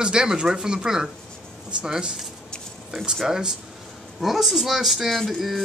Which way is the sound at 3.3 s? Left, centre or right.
Centre.